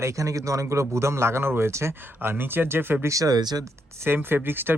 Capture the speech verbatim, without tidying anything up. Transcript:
এখানে কিন্তু অনেকগুলো বুদাম লাগানো রয়েছে। আর নিচের যে ফেব্রিক্সটা রয়েছে, সেম ফেব্রিক্সটার।